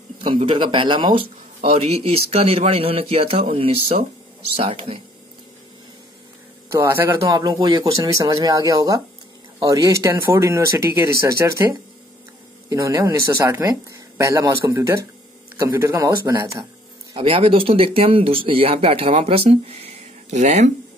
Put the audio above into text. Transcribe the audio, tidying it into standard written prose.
Computer का पहला mouse, और ये इसका निर्माण इन्होंने किया था 1960 में। तो आशा करता हूँ आप लोगों को ये क्वेश्चन भी समझ में आ गया होगा। और ये स्टैनफोर्ड यूनिवर्सिटी के रिसर्चर थे, इन्होंने 1960 में पहला माउस कंप्यूटर का माउस बनाया था। अब यहाँ पे दोस्तों देखते हैं हम यहाँ पे 18वां प्रश्न, रैम।